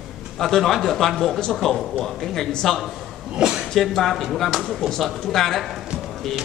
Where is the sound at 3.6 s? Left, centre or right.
Centre.